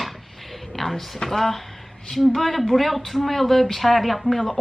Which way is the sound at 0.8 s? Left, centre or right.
Centre.